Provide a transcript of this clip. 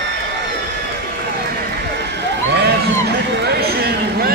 And some decoration.